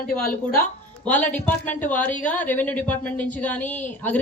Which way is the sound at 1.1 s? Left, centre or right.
Centre.